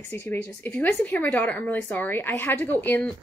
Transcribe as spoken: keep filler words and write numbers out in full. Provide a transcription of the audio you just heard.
sixty-two pages. If you guys can hear my daughter, I'm really sorry. I had to go in.